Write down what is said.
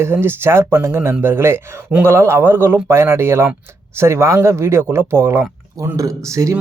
செஞ்சு ஷேர் பண்ணுங்கள் நண்பர்களே. உங்களால் அவர்களும் பயனடையலாம். சரி வாங்க வீடியோக்குள்ளே போகலாம். 1.